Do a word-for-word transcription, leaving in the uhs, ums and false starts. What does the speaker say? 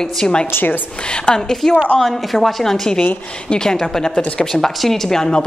You might choose. Um, if you are on, if you're watching on T V, you can't open up the description box. You need to be on mobile.